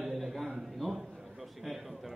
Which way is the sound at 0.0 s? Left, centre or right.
Centre.